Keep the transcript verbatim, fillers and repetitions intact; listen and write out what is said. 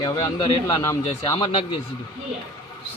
હવે અંદર એટલા નામ જશે, આમાં જ નાખી દે સીધું.